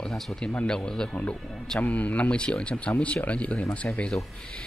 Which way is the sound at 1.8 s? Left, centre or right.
Left.